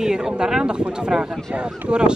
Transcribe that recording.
Om daar aandacht voor te vragen. Door als